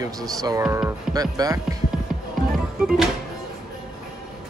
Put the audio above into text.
Gives us our bet back.